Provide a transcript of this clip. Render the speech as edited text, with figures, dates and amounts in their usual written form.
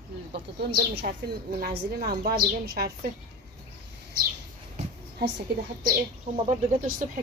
البطاطين دول مش عارفين منعزلين عن بعض ليه، مش عارفه. حاسه كده حتى إيه، هما برضو جاتوا الصبح.